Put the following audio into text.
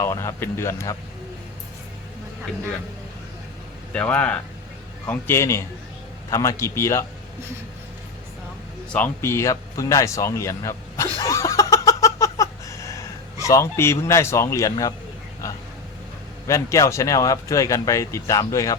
เรานะครับ เป็นเดือนครับ เป็นเดือน แต่ว่าของเจนี่ทำมากี่ปีแล้ว 2 ปีครับเพิ่งได้2เหรียญครับ 2 ปีเพิ่งได้2เหรียญครับอ่ะแว่นแก้ว Channel ครับ ช่วยกันไปติดตามด้วยครับ